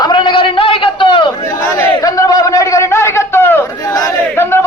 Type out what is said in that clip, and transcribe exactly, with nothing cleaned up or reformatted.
అమరన్న గారి నాయకత్వం, చంద్రబాబు నాయుడు గారి నాయకత్వం, చంద్రబాబు.